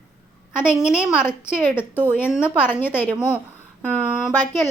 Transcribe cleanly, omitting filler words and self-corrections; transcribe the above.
അതെങ്ങനെ മറിച്ച് എടുത്തു എന്ന് പറഞ്ഞു തരുമോ? ബാക്കി.